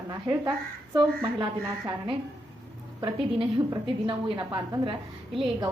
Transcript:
ಹೇಳ್ತಾ, ಸೊ ಮಹಿಳಾ ದಿನಾಚರಣೆ ಪ್ರತಿದಿನವೂ ಏನಪ್ಪಾ ಅಂತಂದ್ರೆ ಇಲ್ಲಿ.